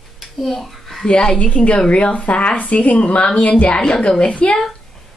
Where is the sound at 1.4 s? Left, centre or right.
Left.